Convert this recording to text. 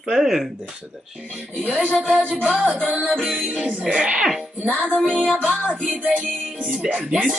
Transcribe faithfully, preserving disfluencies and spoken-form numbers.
Deixa, deixa. E hoje eu tô de boa, tô na brisa. É. Nada me abala, que delícia. Que delícia.